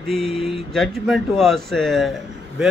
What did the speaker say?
The judgment was well.